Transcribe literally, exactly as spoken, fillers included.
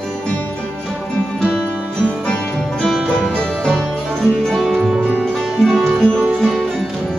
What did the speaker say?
(no speech)